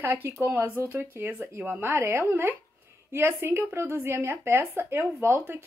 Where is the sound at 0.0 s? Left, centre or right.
Right.